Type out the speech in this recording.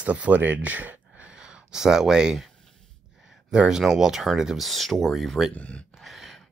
The footage, so that way there is no alternative story written.